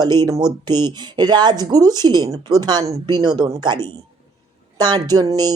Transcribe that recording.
দলের মধ্যে রাজগুরু ছিলেন প্রধান বিনোদনকারী। তার জন্যেই।